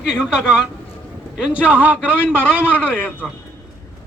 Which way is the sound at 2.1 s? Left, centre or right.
Left.